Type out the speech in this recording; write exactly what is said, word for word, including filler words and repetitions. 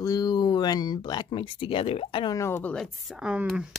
Blue and black mixed together. I don't know, but let's, um,